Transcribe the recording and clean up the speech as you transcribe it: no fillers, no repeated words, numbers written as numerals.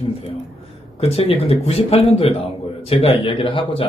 돼요. 그 책이 근데 98년도에 나온 거예요. 제가 이야기를 하고자.